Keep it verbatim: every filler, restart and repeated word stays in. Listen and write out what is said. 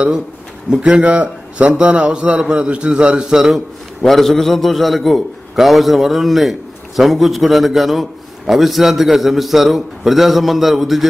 ముఖ్యంగా సంతాన అవసరాలపైన దృష్టిని సారిస్తారు. వారి సుఖ సంతోషాలకు కావలసిన వనరుల్ని సమకూర్చుకోవడానికి గాను అవిశ్రాంతిగా శ్రమిస్తారు. ప్రజా సంబంధాలు వృద్ధి.